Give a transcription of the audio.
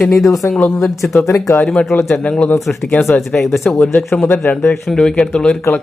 ശനി ദിവസങ്ങളൊന്നും ചിത്രത്തിന് കാര്യമായിട്ടുള്ള ചലനങ്ങളൊന്നും സൃഷ്ടിക്കാൻ സാധിച്ചിട്ട് ഏകദേശം 1 ലക്ഷം മുതൽ 2 ലക്ഷം രൂപയ്ക്ക് അടുത്തുള്ള ഒരു കളക്ഷൻ.